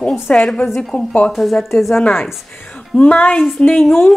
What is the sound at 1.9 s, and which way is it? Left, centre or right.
Speech, left.